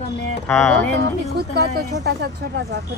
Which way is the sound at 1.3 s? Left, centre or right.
Right.